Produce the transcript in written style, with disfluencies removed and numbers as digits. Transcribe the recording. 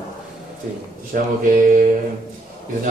Sì, diciamo che bisogna.